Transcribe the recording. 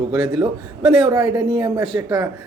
করে দিল। মানে ওরা এটা নিয়ে বেশ একটা।